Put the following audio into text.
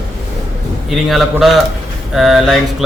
Irinjalakuda lions.